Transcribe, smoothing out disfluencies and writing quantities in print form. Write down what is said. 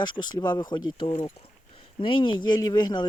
Тяжко сліва виходять того року. Нині єлі вигнали.